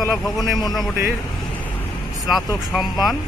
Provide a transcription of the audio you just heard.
ভবনে মোটামুটি স্নাতক সম্মান।